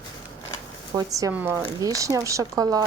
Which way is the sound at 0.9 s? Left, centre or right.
Centre.